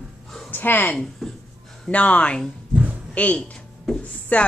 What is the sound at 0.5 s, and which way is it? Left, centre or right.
Speech, left.